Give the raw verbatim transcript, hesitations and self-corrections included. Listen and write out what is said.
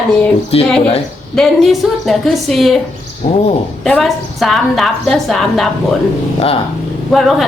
นี่ ตัวจี๊ดตัวไหน เด่นที่สุดเนี่ยคือสี่ โอ้ แต่ว่าสามดับเด้อสามดับบน อ่า ไว้ว่าหัน